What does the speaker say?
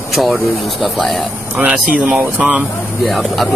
Chargers and stuff like that. I mean, I see them all the time. Yeah, I